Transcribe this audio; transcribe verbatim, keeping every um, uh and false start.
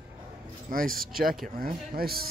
Nice jacket, man. Nice.